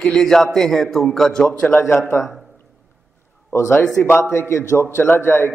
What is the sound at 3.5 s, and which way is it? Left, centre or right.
A man's voice, left.